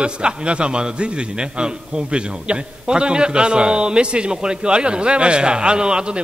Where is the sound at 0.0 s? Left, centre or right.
Right.